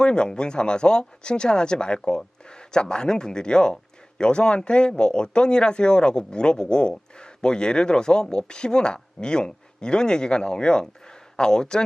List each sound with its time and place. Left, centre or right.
0.0 s speech: left